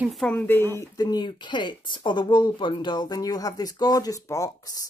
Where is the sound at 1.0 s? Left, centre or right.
Left.